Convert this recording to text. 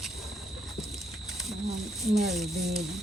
Melvin.